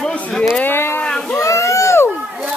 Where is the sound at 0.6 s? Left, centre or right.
Left.